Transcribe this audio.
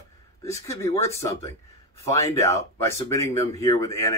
This could be worth something. Find out by submitting them here with Ann.